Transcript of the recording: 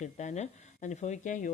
കിട്ടാൻ അനുഭവിക്കാൻ.